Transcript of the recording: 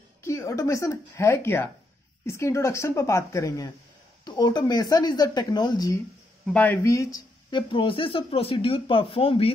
कि ऑटोमेशन है क्या, इसके इंट्रोडक्शन पर बात करेंगे। तो automation is the technology by which a process of procedure perform with।